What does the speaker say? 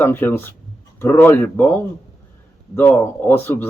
Się z prośbą do osób.